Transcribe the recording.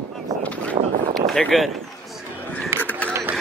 They're good.